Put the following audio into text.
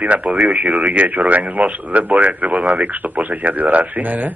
Είναι από δύο χειρουργία και ο οργανισμός δεν μπορεί ακριβώς να δείξει το πώς έχει αντιδράσει. Ναι.